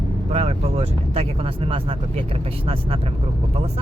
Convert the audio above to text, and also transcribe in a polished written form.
Праве положення. Так як у нас нема знаку 5.16 напрямок руху по полосам,